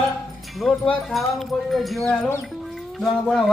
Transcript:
લોટ હોય, ખાવાનું પડ્યું હોય, જે હોય હાલો ને. દોણા બોણા.